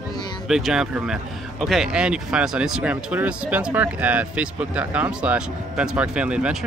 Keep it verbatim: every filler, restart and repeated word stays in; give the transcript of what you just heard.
Man. The big giant purple man. Okay, and you can find us on Instagram and Twitter as Suspense Park, at facebook dot com slash Ben's Park Family Adventure.